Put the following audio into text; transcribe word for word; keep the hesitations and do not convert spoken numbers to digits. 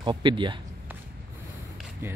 COVID ya. Ya.